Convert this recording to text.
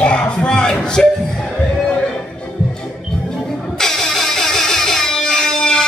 Fried chicken.